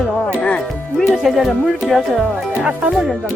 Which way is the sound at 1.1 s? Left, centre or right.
Centre.